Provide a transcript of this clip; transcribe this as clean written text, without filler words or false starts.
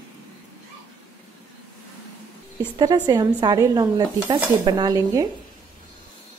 इस तरह से हम सारे लौंग लत्ती का शेप बना लेंगे।